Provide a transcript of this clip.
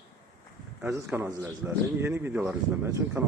Əziz kanal izləyicilərim, yeni videolar izləmək üçün kanal